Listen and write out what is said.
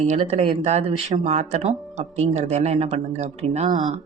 எழுத்தில் எந்தாவது விஷயம் மாற்றணும் அப்படிங்கிறதெல்லாம் என்ன பண்ணுங்க அப்படின்னா.